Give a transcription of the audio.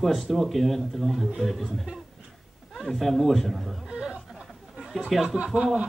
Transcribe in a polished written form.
Österåker, jag vet inte vad han hette riktigt. Det är 5 år sedan alltså. Ska jag stå kvar?